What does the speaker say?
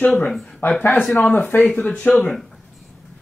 Children, by passing on the faith to the children.